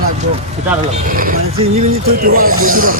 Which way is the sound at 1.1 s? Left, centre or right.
Right.